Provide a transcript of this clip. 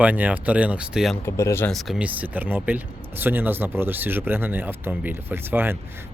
Компанія «Авторинок», стоянка Бережанська в місті Тернопіль. Сьогодні у нас на продаж свіжопригнаний автомобіль Volkswagen.